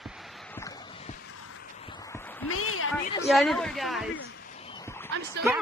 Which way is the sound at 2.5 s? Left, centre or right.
Left.